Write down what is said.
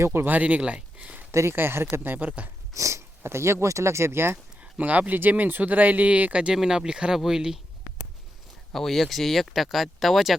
भेकूळ भारी निघला आहे, तरी काही हरकत नाही बरं का. आता एक गोष्ट लक्षात घ्या, मग आपली जमीन सुधारायली का जमीन आपली खराब होईली? अहो 101% तवाच्या.